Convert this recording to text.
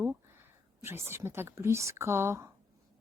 Że jesteśmy tak blisko.